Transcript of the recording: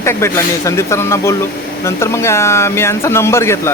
Contact भेटला. मी संदीप सरांना बोललो. नंतर मग मी यांचा नंबर घेतला.